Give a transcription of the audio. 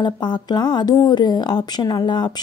பார்க்கலாம். அதுவும் ஒரு ஆப்ஷன், நல்ல ஆப்ஷன்.